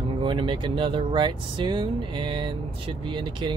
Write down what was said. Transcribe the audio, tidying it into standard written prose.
I'm going to make another right soon and should be indicating